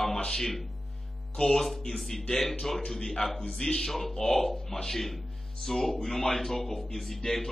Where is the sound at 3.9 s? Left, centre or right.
Centre.